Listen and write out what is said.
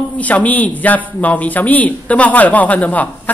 小咪，你家猫咪，小咪灯泡坏了，帮我换灯泡。它。